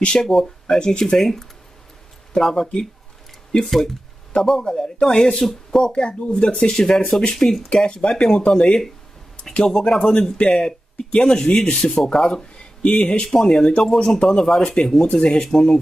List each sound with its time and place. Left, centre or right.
0.2 s speech: centre
2.4 s speech: centre; by 6.5 s left
6.6 s speech: centre
7.7 s speech: left
9.7 s speech: centre
11.0 s speech: left
11.5 s speech: centre
15.4 s speech: centre